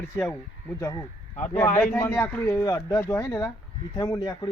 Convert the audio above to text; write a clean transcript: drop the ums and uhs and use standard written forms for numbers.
આવું હું જહું. એ અડ્ડા હા તો આઈને થઈને નીકળ્યું, એ અડ્ડા જો ને ઈ થઈ હું નીકળ્યું.